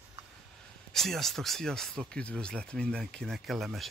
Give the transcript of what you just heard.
Sziasztok, sziasztok, üdvözlet mindenkinek, kellemes.